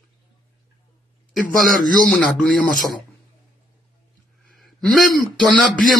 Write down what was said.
I valeur yo mu na duniya ma sɔnɔn. Même ton habillement.